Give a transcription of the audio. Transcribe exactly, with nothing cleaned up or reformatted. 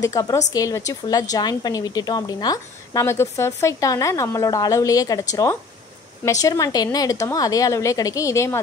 அதுக்கப்புறம் ஸ்கேல் வச்சு ஃபுல்லாக ஜாயின் பண்ணி விட்டுட்டோம் அப்படின்னா நமக்கு பெர்ஃபெக்டான நம்மளோட அளவுலேயே கிடச்சிரும். மெஷர்மெண்ட் என்ன எடுத்தோமோ அதே அளவுலேயே கிடைக்கும். இதே மாதிரி.